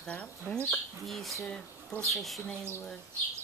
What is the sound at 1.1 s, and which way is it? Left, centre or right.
Speech, centre.